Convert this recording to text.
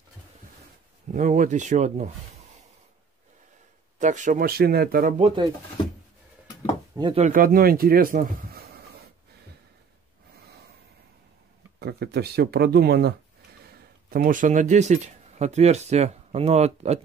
Ну вот еще одно. Так что машина эта работает. Мне только одно интересно, как это все продумано. Потому что на 10 отверстия оно от